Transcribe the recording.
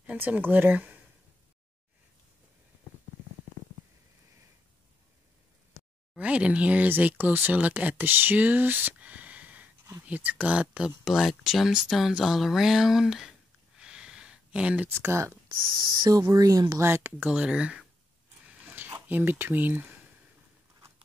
And some glitter. Right, and here is a closer look at the shoes. It's got the black gemstones all around, and it's got silvery and black glitter in between.